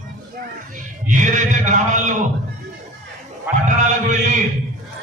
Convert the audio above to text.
ఏదైతే గ్రామాల్లో పట్టణాలకు వెళ్ళి.